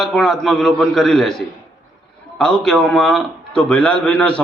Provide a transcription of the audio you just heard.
પણ આત્મવિલોપન કરી લેશે. આવું કહેવામાં તો ભૈલાલભાઈના.